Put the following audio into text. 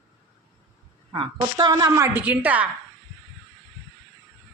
ആ കൊത്തവൻ അമ്മ അടിക്കണ്ടാ.